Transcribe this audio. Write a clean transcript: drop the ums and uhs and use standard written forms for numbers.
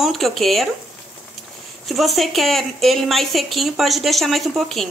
Ponto que eu quero. Se você quer ele mais sequinho, pode deixar mais um pouquinho.